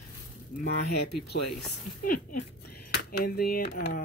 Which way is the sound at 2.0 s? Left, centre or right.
Left.